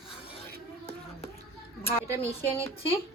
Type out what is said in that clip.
এটা মিশিয়ে নিচ্ছি।